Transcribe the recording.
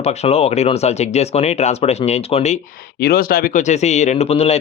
పక్షంలో 1-2 సార్లు చెక్ చేసుకొని ట్రాన్స్పోర్టేషన్ చేయించుకోండి. ఈ రోజు టాపిక్ వచ్చేసి రెండు పుంజులు.